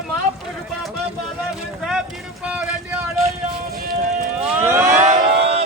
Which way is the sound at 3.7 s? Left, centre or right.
Right.